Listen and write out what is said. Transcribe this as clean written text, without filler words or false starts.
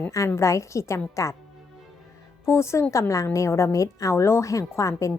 อันไร้ขีดจำกัด ผู้ซึ่งกำลังเนรมิตเอาโลกแห่งความเป็น